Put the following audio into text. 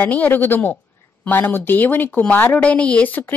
ఎరుగుదుము. మనము దేవుని కుమారుడైన యేసుక్రీస్తు.